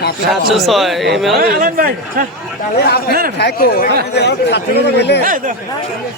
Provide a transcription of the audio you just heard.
706।